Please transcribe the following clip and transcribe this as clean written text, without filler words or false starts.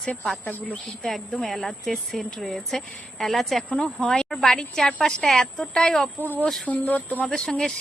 পাতাগুলো কিন্তু একদম এলাচের সেন্ট রয়েছে, এলাচ এখনো হয়। বাড়ির চারপাশটা এতটাই অপূর্ব সুন্দর, তোমাদের সঙ্গে।